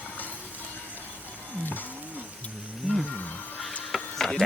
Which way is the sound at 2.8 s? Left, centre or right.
Right.